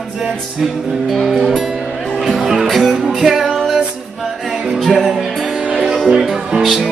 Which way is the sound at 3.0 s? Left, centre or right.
Centre.